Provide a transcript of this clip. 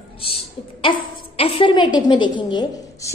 Affirmative में देखेंगे।